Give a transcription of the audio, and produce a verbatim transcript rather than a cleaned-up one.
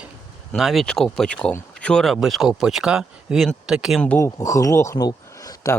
Навіть з ковпачком. Вчора без ковпачка він таким був, глохнув. Так.